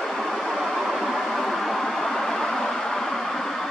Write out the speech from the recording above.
(no speech)